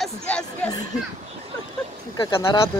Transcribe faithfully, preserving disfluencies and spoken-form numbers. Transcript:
Yes, yes, yes. Как она радуется.